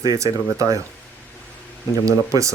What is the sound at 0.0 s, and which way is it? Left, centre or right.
Speech, right.